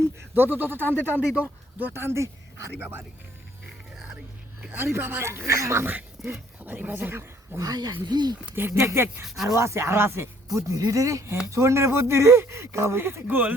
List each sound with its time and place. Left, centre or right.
0.3 s speech: right
4.8 s speech: right
5.8 s speech: right
7.6 s speech: right
8.0 s speech: right
8.5 s speech: right
9.2 s speech: centre
9.5 s speech: right
10.5 s speech: right
11.5 s speech: right
13.2 s speech: right